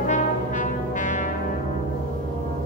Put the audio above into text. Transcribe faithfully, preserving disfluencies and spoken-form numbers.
(no speech)